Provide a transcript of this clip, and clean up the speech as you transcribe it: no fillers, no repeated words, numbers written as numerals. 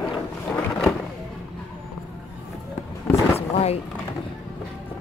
This is white.